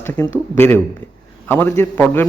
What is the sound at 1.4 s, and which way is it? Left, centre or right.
Speech, centre.